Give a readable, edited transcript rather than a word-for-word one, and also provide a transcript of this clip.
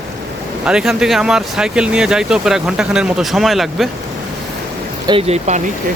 আর এখান থেকে আমার সাইকেল নিয়ে যাইতেও প্রায় ঘন্টাখানের মতো সময় লাগবে। এই যে পানি,